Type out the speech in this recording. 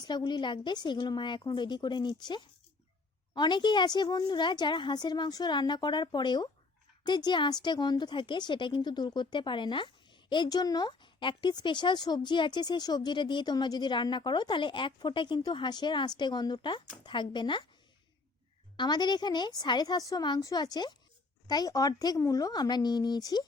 মশলাগুলি লাগবে সেগুলো মা এখন রেডি করে নিচ্ছে। অনেকেই আছে বন্ধুরা যারা হাঁসের মাংস রান্না করার পরেও যে আঁশটে গন্ধ থাকে সেটা কিন্তু দূর করতে পারে না। এর জন্য একটি স্পেশাল সবজি আছে, সেই সবজিটা দিয়ে তোমরা যদি রান্না করো তাহলে এক ফোঁটা কিন্তু হাঁসের আঁশটে গন্ধটা থাকবে না। আমাদের এখানে 750 মাংস আছে, তাই অর্ধেক মূল্য আমরা নিয়ে নিয়েছি।